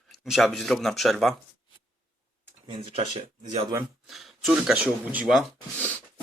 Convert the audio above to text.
Musiała być drobna przerwa. W międzyczasie zjadłem. Córka się obudziła.